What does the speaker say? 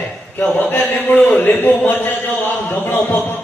કે વગર લીમડું લીંબુ મરચા જો આમ જમણો પગ.